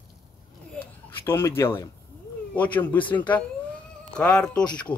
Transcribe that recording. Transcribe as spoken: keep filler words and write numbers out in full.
Что мы делаем? Очень быстренько картошечку.